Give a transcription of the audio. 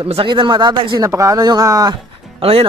Masakitan mga tatay kasi napaka ano yung ano yan.